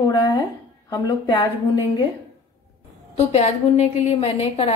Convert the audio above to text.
हो रहा है, हम लोग प्याज भूनेंगे। तो प्याज भूनने के लिए मैंने कढ़ाई।